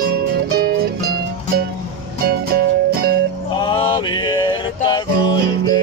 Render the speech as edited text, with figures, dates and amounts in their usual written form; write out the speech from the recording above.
Abierta.